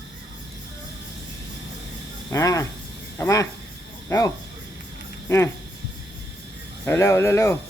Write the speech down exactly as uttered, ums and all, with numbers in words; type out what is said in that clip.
มาเข้ามา เร็ว เร็วเร็วเร็วเร็ว.